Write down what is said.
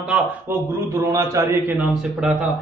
था वो गुरु द्रोणाचार्य के नाम से पड़ा था।